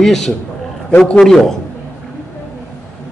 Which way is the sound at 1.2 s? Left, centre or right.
Centre.